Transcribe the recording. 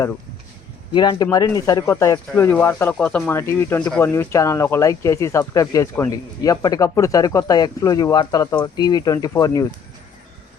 ఇలాంటి మరిన్ని సరికొత్త ఎక్స్క్లూజివ్ వార్తల కోసం మన TV 24 news ఛానల్ని ఒక లైక్ చేసి సబ్స్క్రైబ్ చేసుకోండి. ఎప్పటికప్పుడు సరికొత్త ఎక్స్క్లూజివ్ వార్తలతో TV 24 news.